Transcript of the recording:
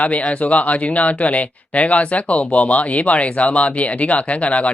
အပြင်အန်ဆိုကအာဂျင်တီးနားအတွက်လည်းနိုင်ငံတကာဇက်ခုံပေါ်မှာအရေးပါတဲ့ကစားသမားအဖြစ်အဓိကခန်းကဏ္ဍက